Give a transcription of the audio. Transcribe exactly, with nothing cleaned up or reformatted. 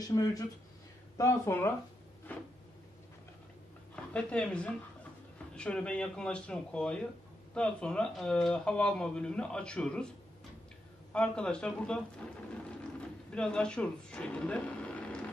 Mevcut. Daha sonra peteğimizin şöyle ben yakınlaştırıyorum kovayı. Daha sonra e, hava alma bölümünü açıyoruz. Arkadaşlar, burada biraz açıyoruz şu şekilde.